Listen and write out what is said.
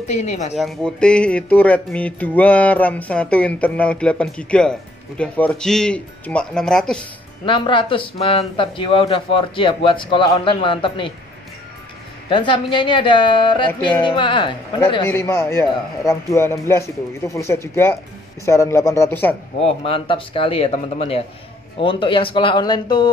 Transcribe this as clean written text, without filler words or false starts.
Putih nih, Mas. Yang putih itu Redmi 2 RAM 1 internal 8 GB. Udah 4G cuma 600. 600, mantap jiwa, udah 4G ya, buat sekolah online mantap nih. Dan sampingnya ini ada Redmi 5A. Benar ya, Redmi 5 ya, RAM 216 itu. Itu full set juga, kisaran 800-an. Wow, mantap sekali ya teman-teman ya. Untuk yang sekolah online tuh.